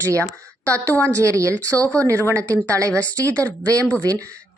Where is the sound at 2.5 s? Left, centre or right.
Right.